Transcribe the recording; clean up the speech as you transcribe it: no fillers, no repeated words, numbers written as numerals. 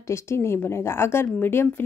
Tasty नहीं बनेगा। अगर मीडियम